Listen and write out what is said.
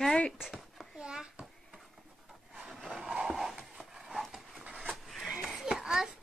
Out. Yeah.